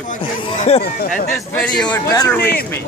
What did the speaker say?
And this video had better reach me.